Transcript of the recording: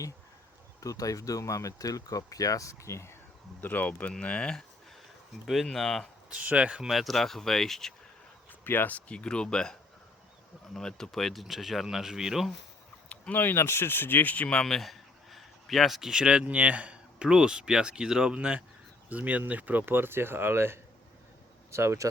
Tutaj w dół mamy tylko piaski drobne, by na 3 metrach wejść w piaski grube. Nawet tu pojedyncze ziarna żwiru. No i na 3,30 mamy piaski średnie plus piaski drobne w zmiennych proporcjach, ale cały czas.